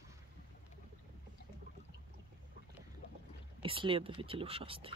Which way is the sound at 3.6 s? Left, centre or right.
Centre.